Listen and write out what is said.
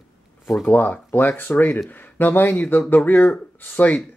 for Glock. Black serrated. Now mind you, the rear sight